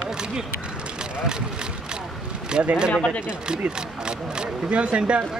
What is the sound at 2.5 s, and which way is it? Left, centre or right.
Speech, right.